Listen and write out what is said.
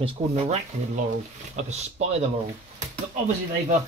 It's called an arachnid laurel, like a spider laurel. But obviously they've